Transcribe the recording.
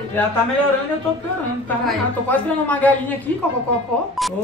Ela tá melhorando e eu tô piorando, tá? Vai. Eu tô quase virando uma galinha aqui, cocococó.